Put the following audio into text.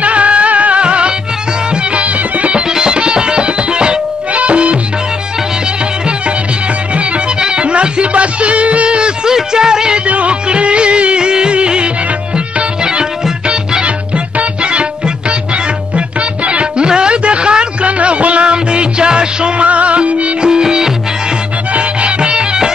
نصیب څه چارې دې وکړي، نه د خان کنه غلام دی چا شوما.